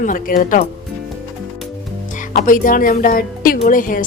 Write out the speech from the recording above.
മറക്കരുത് കേട്ടോ. അപ്പോൾ ഇതാണ് നമ്മുടെ അടിപൊളി ഹെയർ.